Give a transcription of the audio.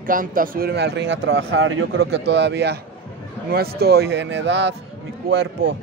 Encanta subirme al ring a trabajar. Yo creo que todavía no estoy en edad, mi cuerpo.